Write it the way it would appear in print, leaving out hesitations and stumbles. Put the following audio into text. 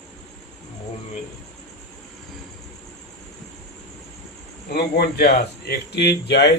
ভূমি। 49, একটি জায়েদ।